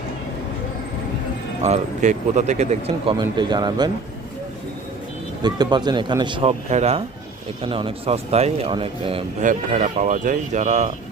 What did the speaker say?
আর কে কোথা থেকে দেখছেন কমেন্টে জানাবেন। দেখতে পাচ্ছেন এখানে সব ভেড়া, এখানে অনেক সস্তায় অনেক ভেড়া পাওয়া যায়। যারা